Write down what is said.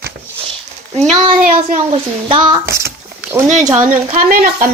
안녕하세요, 수영꽃입니다. 오늘 저는 카메라.